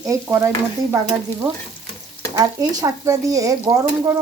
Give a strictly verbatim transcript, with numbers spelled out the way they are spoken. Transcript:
এই কড়াইয়ের মধ্যেই বাগার দিব। আর এই শাকটা দিয়ে গরম গরম।